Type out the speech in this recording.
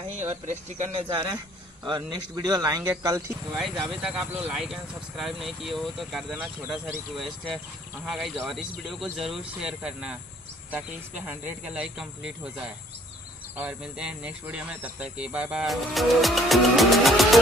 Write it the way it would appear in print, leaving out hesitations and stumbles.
और प्रेस्टी करने जा रहे हैं और नेक्स्ट वीडियो लाएंगे कल, ठीक। तो गाइस अभी तक आप लोग like and subscribe नहीं किए हो तो कर देना, छोटा सा रिक्वेस्ट है। हाँ गाइस, और इस वीडियो को ज़रूर शेयर करना ताकि इस पर 100 का लाइक कंप्लीट हो जाए। और मिलते हैं नेक्स्ट वीडियो में, तब तक के बाय बाय।